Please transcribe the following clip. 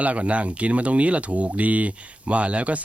ละก็นั่งกินมันตรงนี้ละถูกดี ว่าแล้วก็